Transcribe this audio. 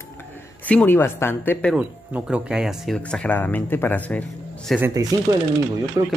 Sí morí bastante, pero no creo que haya sido exageradamente para hacer 65 del enemigo. Yo creo que